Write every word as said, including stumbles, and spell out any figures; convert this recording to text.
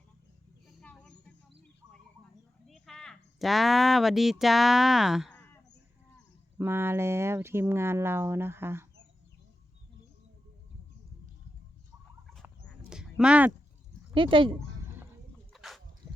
จ้าสวัสดีจ้า มาแล้วทีมงานเรานะคะ มา นี่จะ